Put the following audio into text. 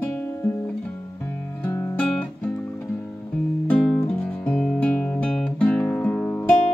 (no speech)